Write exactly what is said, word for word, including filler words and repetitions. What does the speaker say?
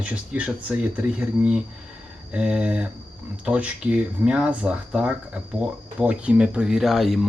Частіше це є тригерні е, точки в м'язах, так? По- Потім ми провіряємо.